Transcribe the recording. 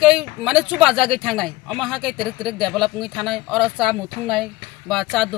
Mane chubajagwi thangnai, omo hai khe twrwk twrwk develop wngwi thangnai, oro cha muthungnai ba cha.